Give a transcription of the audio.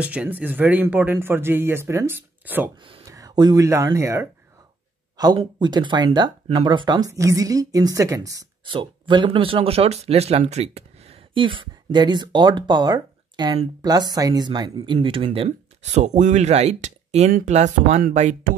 Questions is very important for JEE aspirants. So we will learn here how we can find the number of terms easily in seconds. So welcome to Mr. Onko Shorts. Let's learn a trick. If there is odd power and plus sign is in between them, so we will write n plus 1 by 2.